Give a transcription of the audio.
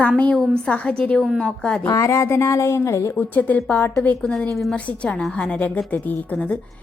സമയവും സാഹചര്യവും നോക്കാതെ ആരാധനാലയങ്ങളിൽ ഉച്ചത്തിൽ പാട്ട് വെക്കുന്നതിനെ വിമർശിച്ചാണ് ഹന രംഗത്തെത്തിയിരിക്കുന്നത്.